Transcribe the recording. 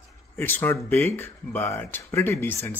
It's not big, but pretty decent.